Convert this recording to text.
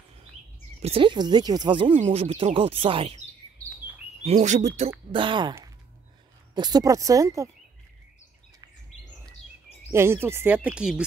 Представляете, вот эти вот вазоны, может быть, трогал царь. Может быть, да. Так 100%. И они тут стоят такие.